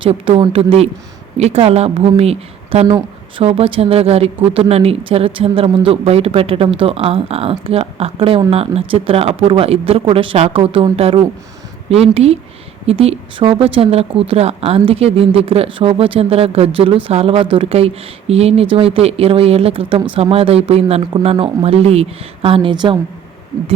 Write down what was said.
చెప్తూ ఉంటుంది. ఇక అలా భూమి తను శోభాచంద్ర గారి కూతుర్నని శరత్చంద్ర ముందు బయట పెట్టడంతో అక్కడే ఉన్న నక్షత్ర, అపూర్వ ఇద్దరు కూడా షాక్ అవుతూ ఉంటారు. ఏంటి ఇది శోభచంద్ర కూతురా? అందుకే దీని దగ్గర శోభచంద్ర గజ్జలు సాల్వా దొరికాయి. ఏ నిజమైతే 20 ఏళ్ల క్రితం సమాధి అయిపోయింది అనుకున్నానో మళ్ళీ ఆ నిజం.